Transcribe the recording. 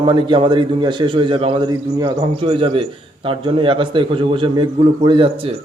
মানে কি আমাদের এই দুনিয়া শেষ হয়ে যাবে, আমাদের এই দুনিয়া ধ্বংস হয়ে যাবে, তার জন্য আকাশ থেকে খসে খসে মেঘগুলো পড়ে যাচ্ছে।